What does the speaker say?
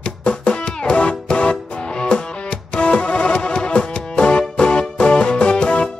(no speech)